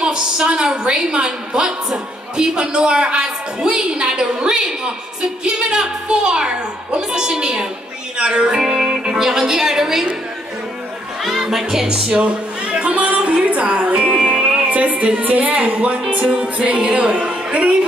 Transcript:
Of Shauna Raymond, but people know her as Queen of the Ring. So give it up for, what is her name? Queen of the Ring. You gonna give her the ring? I catch you. Come on up here, darling. Test it, test it, 1, 2, 3. Take it away. Good evening.